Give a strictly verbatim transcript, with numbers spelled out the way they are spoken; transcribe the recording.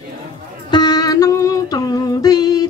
Ta nông trồng đi.